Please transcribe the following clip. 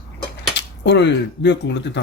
오늘 미역국은 어때? 다.